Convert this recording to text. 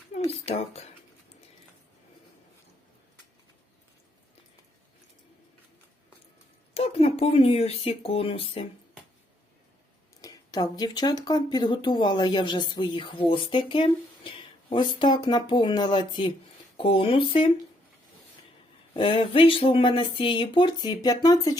Ось так. Так наповнюю всі конуси. Так, дівчатка, підготувала я вже свої хвостики. Ось так наповнила ці конуси. Вийшло в мене з цієї порції 15.